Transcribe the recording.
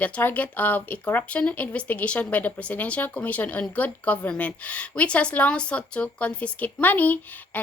The target of a corruption investigation by the Presidential Commission on Good Government, which has long sought to confiscate money and